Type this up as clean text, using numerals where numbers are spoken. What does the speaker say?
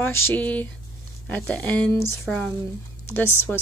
Washi at the ends from, this was